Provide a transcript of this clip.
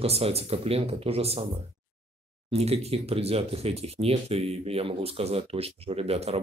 Касается Капленко, то же самое. Никаких предвзятых этих нет, и я могу сказать точно, что ребята